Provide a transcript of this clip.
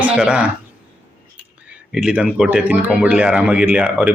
ನಮಸ್ಕಾರ. ಇಡ್ಲಿ ತಂದು ಕೊಟ್ಟೆ, ತಿನ್ಕೊಂಬಿಡ್ಲಿ, ಆರಾಮಾಗಿರ್ಲಿ ಅವ್ರಿಗೆ.